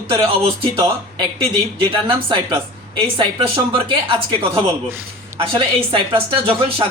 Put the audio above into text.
উত্তরে অবস্থিত একটি দ্বীপ যেটার নাম সাইপ্রাস। এই সাইপ্রাস সম্পর্কে আজকে কথা বলবো। আসলে এই সাইপ্রাসটা যখন